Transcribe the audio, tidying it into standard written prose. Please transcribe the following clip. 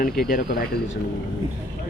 కేటీఆర్ ఒక వ్యాఖ్యలు చేసిండు.